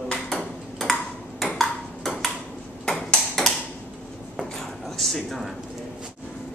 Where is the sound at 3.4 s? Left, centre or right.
Centre.